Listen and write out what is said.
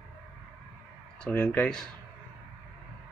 So yan guys.